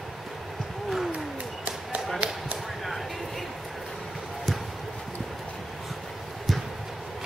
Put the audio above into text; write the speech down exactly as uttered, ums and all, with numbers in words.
Got it?